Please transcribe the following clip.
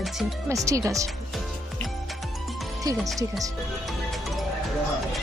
ব্যাস, ঠিক আছে, ঠিক আছে, ঠিক আছে।